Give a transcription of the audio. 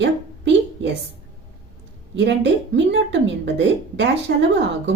FPS. 2. மின்னோட்டம் என்பது dash அளவு ஆகும்.